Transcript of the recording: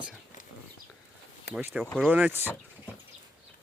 Бачите, охоронець.